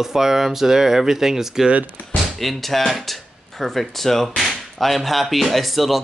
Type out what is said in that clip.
The firearms are there, everything is good, intact, perfect. So I am happy. I still don't